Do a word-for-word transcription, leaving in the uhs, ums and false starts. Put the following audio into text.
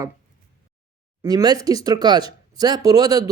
Німецький строкач — це порода.